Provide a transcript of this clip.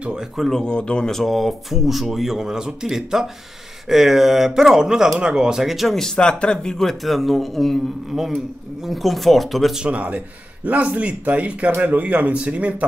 È quello dove mi sono fuso io come una sottiletta. Però ho notato una cosa che già mi sta, tra virgolette, dando un conforto personale. La slitta, il carrello io amo inserimento.